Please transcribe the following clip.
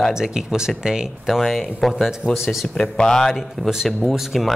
Aqui que você tem. Então é importante que você se prepare, que você busque mais.